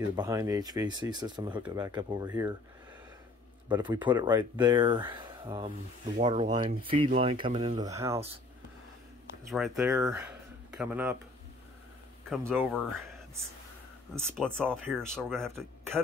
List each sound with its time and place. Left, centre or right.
0.1 s speech: centre
3.6 s speech: centre
9.5 s speech: centre
12.3 s speech: centre
14.1 s speech: centre